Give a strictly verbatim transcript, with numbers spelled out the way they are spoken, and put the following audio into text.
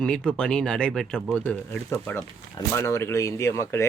மீட்பு பணி நடைபெற்ற போது எடுத்த படம். அன்பானவர்களே, இந்திய மக்களே.